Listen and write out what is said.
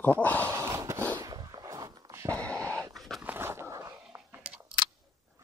か。